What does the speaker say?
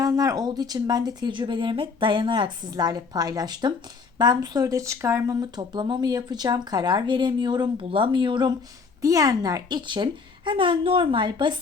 Olduğu için ben de tecrübelerime dayanarak sizlerle paylaştım. Ben bu soruda çıkarmamı, toplamamı yapacağım, karar veremiyorum, bulamıyorum diyenler için hemen normal basit.